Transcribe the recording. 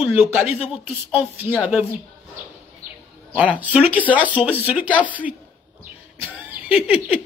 Localise vous tous, on finit avec vous. Voilà. Celui qui sera sauvé, c'est celui qui a fui.